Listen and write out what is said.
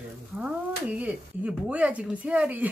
아, 이게 뭐야 지금 새알이.